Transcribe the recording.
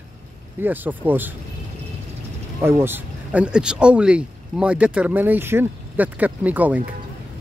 Yes, of course, I was. And it's only my determination that kept me going.